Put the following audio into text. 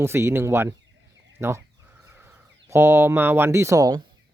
สี1วัน เนาะ พอมาวันที่2